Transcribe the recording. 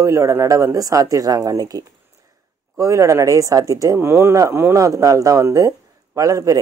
கோவிலோட நடை வந்து சாத்திடுறாங்க. அன்னைக்கு கோவிலோட நடையை சாத்திட்டு மூணாவது நாள் தான் வந்து வளர்பிறை.